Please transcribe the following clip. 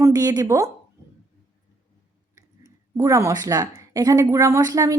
দিয়ে দিব গুঁড়া মশলা। এখানে গুঁড়া মশলা আমি